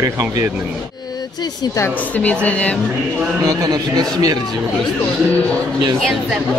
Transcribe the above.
Krychą w jednym. Co jest nie tak z tym jedzeniem? No to na przykład śmierdzi po prostu mięsem.